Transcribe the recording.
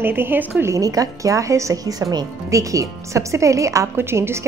लेते हैं इसको लेने का क्या है सही समय। देखिए, सबसे पहले आपको चेंजेस।